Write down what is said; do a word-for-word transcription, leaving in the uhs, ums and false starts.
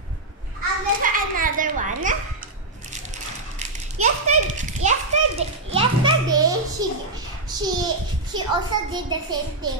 I'll give her another one. Yesterday, yesterday, yesterday, she she she also did the same thing.